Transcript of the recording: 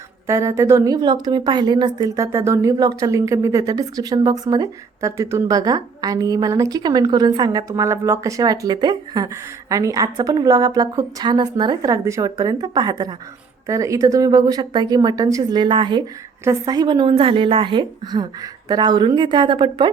तर ते दोन्ही व्लॉग तुम्ही पाहिले नसतील तर त्या दोन्ही व्लॉगच्या लिंक मी देते डिस्क्रिप्शन बॉक्समध्ये, तर तिथून बघा आणि मला नक्की कमेंट करून सांगा तुम्हाला व्लॉग कसे वाटले ते. आणि आजचा पण व्लॉग आपला खूप छान असणार आहे, तर अगदी शेवटपर्यंत पाहत राहा. तर इथं तुम्ही बघू शकता की मटण शिजलेलं आहे, रस्साही बनवून झालेला आहे. तर आवरून घेते आता पटपट.